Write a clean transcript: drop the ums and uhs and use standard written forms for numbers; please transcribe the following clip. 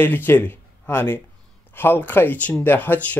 Tehlikeli. Hani halka içinde haç.